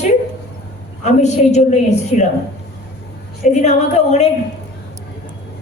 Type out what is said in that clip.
আমি সেই জন্যই এসেছিলাম। সেদিন আমাকে অনেক।